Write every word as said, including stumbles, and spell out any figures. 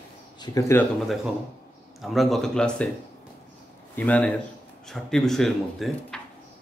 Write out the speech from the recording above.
শিক্ষার্থীরা, তোমরা দেখো, আমরা গত ক্লাসে ইমানের ষাটটি বিষয়ের মধ্যে।